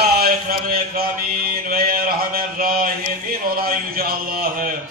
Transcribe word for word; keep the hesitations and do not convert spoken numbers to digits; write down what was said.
Ekrem-i Ekramin ve Erhamer Rahimin olan Yüce Allah'ım.